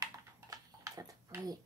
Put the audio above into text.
Got the plate.